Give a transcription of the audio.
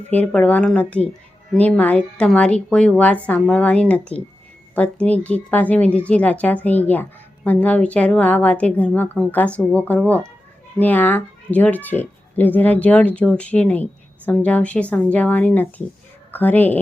ફેર પડવાનો નથી ને મારે તમારી કોઈ વાત સાંભળવાની નથી. પત્નીની જીદ પાસે મેધીજી લાચાર થઈ ગયા. મનમાં વિચાર્યું, આ વાતે ઘરમાં કંકાસ ઊભો કરવો ને આ જડ છે, લીધેલા જડ જોડશે નહીં, સમજાવશે, સમજાવવાની નથી. ખરે.